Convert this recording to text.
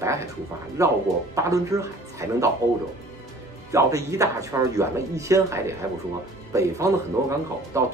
白海出发，绕过巴伦支海才能到欧洲。绕这一大圈，远了1000海里还不说，北方的很多港口到。